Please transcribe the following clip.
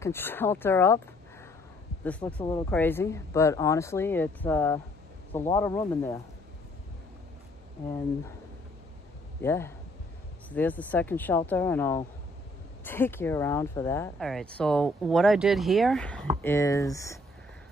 Shelter up. This looks a little crazy, but honestly, it's a lot of room in there. And yeah, so there's the second shelter, and I'll take you around for that. All right, so what I did here is